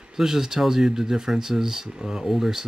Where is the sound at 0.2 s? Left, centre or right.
Centre.